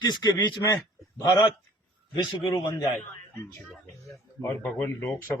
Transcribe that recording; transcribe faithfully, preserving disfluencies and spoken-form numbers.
के बीच में भारत विश्वगुरु बन जाएगा। और भगवान लोकसभा।